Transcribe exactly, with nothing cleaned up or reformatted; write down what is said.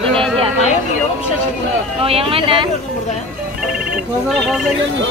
Ini aja. Hayır diyorum, şaşırdım. Oh, yang mana? Burada ya. Pazara fazla gelmiyor.